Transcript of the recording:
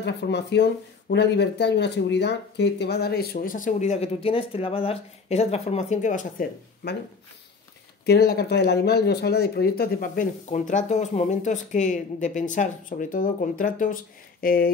Transformación, una libertad y una seguridad que te va a dar eso, esa seguridad que tú tienes te la va a dar esa transformación que vas a hacer, ¿vale? Tienes la carta del animal y nos habla de proyectos de papel, contratos, momentos de pensar, sobre todo contratos.